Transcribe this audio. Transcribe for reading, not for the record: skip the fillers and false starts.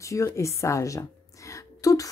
Et sage. Toutefois,